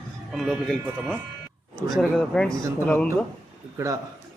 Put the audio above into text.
మనం లోపలికి వెళ్ళిపోతాము. చూసారు కదా ఫ్రెండ్స్, ఎలా ఉందో. ఇక్కడ.